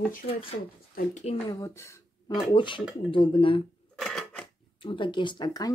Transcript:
Получается вот такими вот, очень удобно. Вот такие стаканчики.